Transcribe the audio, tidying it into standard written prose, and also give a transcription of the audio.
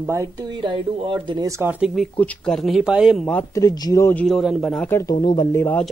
अंबाती रायडू और दिनेश कार्तिक भी कुछ कर नहीं पाए, मात्र 0-0 रन बनाकर दोनों बल्लेबाज।